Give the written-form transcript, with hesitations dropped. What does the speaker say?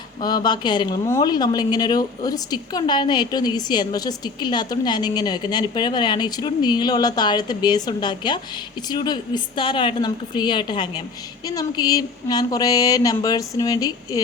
ബാക്കി കാര്യങ്ങൾ. മുകളിൽ നമ്മളിങ്ങനെ ഒരു സ്റ്റിക്ക് ഉണ്ടായിരുന്ന ഏറ്റവും ഈസി ആയിരുന്നു. പക്ഷേ സ്റ്റിക്ക് ഇല്ലാത്തതുകൊണ്ട് ഞാനിങ്ങനെ വെക്കും. ഞാൻ ഇപ്പോഴേ പറയുകയാണ്, ഇച്ചിരി കൂടി നീളമുള്ള താഴത്തെ ബേസ് ഉണ്ടാക്കിയാൽ ഇച്ചിരി കൂടി വിസ്താരമായിട്ട് നമുക്ക് ഫ്രീ ആയിട്ട് ഹാങ് ചെയ്യാം. ഇനി നമുക്ക് ഞാൻ കുറേ നമ്പേഴ്സിന് വേണ്ടി.